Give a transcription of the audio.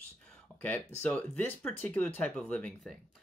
Okay, so this particular type of living thing.